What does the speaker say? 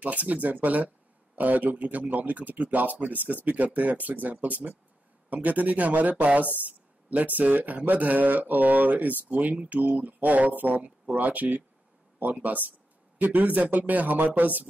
Classical example है जो कि हम normally conceptual graphs में डिस्कस भी करते हैं अक्सर एग्जांपल्स में। हम कहते हैं कि हमारे पास let's say Ahmad है और is going to Lahore from Karachi on bus. ये प्रीवियस एग्जांपल में हमारे पास।